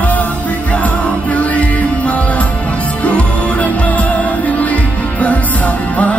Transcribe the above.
Tapi kau pilih melepasku dan memilih bersama.